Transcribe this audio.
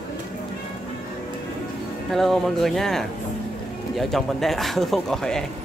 Hello mọi người nha. Vợ chồng mình đang ở phố cổ Hội An.